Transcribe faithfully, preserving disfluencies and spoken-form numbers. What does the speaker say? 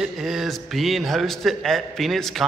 It is being hosted at Phoenix